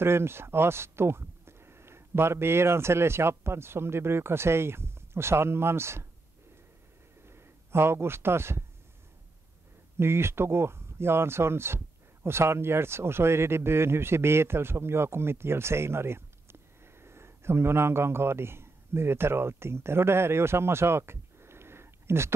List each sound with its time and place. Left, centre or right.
0.0 s speech: right
7.2 s speech: right
9.9 s a man's voice: right